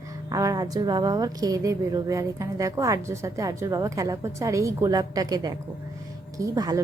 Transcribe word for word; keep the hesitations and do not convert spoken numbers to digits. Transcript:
আবার আর্যর বাবা আবার খেয়ে দিয়ে বেরোবে। আর এখানে দেখো আর্যর সাথে আর্যর বাবা খেলা করছে। আর এই গোলাপটাকে দেখো কি ভালো।